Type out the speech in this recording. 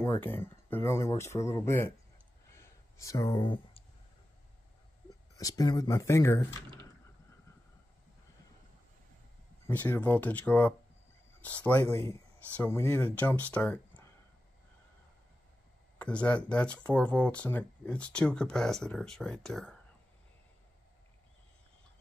Working, but it only works for a little bit. So I spin it with my finger. We see the voltage go up slightly. So we need a jump start, because that's 4 volts and it's two capacitors right there.